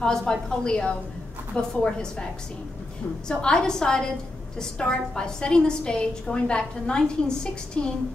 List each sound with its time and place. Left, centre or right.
0.2 s a woman's voice: centre
3.3 s a woman's voice: centre